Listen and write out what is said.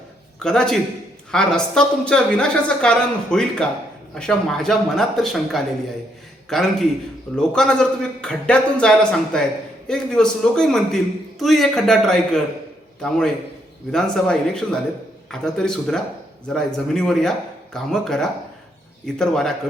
कदाचित हा रस्ता तुमच्या विनाशाचं कारण होईल का, अशा माझ्या मनात तर शंका आलेली आहे. कारण की लोकांना जर तुम्ही खड्ड्यातून जायला सांगतायत, एक दिवस लोकही म्हणतील तूही एक खड्डा ट्राय कर. त्यामुळे विधानसभा इलेक्शन झालेत, आता तरी सुधरा, जरा जमिनीवर या, कामं करा, इतर वाऱ्या कमी.